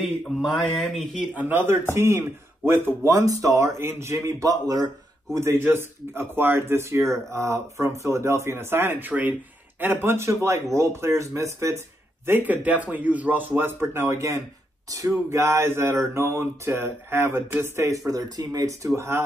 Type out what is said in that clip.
The Miami Heat, another team with one star in Jimmy Butler, who they just acquired this year from Philadelphia in a sign and trade, and a bunch of like role players, misfits. They could definitely use Russell Westbrook. Now, again, two guys that are known to have a distaste for their teammates, two